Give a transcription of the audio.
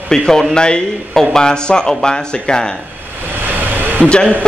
ភិក្ខុនី ឧបាសក ឧបាសិកា។ អញ្ចឹង។